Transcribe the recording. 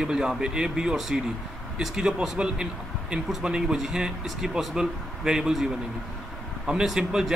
यहाँ पे ए, बी और सी, डी, इसकी जो पॉसिबल इनपुट्स बनेंगी वो जी हैं, इसकी पॉसिबल वेरिएबल्स ये बनेंगी। हमने सिंपल।